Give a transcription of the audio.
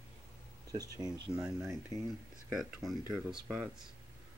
Just changed to 919. It's got 20 total spots.